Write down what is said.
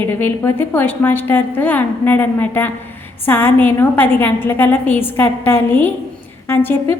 వెళ్ళిపోతే పోస్ట్ మాస్టర్తో అంటున్నాడు అనమాట, సార్ నేను 10 గంటలకల్లా ఫీజు కట్టాలి అని చెప్పి.